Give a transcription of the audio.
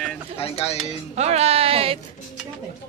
Kain, kain. Alright.